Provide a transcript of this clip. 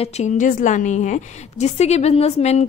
Changes लाने हैं जिससे कि बिजनेसमैन।